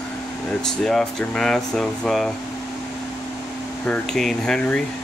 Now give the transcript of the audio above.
It's the aftermath of Hurricane Henri.